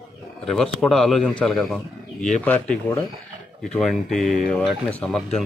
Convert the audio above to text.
Reverse కూడా ఆలోచించాలి కదా. ఏ పార్టీ కూడా ఇటువంటి వాటిని సమర్థించ.